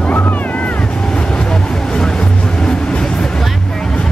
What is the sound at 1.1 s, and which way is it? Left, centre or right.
Vehicle, centre.